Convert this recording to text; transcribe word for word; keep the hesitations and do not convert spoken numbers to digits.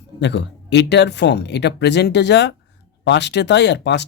দেখো, এটার ফর্ম, এটা প্রেজেন্টে যা, পাস্টে তাই, আর পাস্ট।